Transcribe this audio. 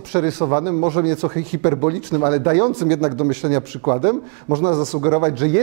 Przerysowanym, może nieco hiperbolicznym, ale dającym jednak do myślenia przykładem, można zasugerować, że